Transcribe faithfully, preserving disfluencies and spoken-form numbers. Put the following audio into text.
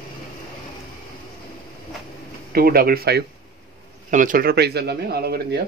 Two double five. நம்ம சொல்கிற price எல்லாமே ஆல் ஓவர் இந்தியா.